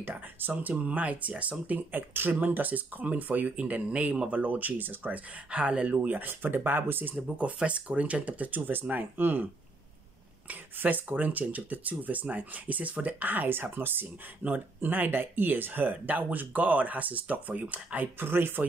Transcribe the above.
Something mightier, something tremendous is coming for you in the name of the Lord Jesus Christ. Hallelujah. For the Bible says in the book of 1 Corinthians chapter 2 verse 9. 1 Corinthians chapter 2 verse 9. It says, for the eyes have not seen, nor neither ears heard that which God has in stock for you. I pray for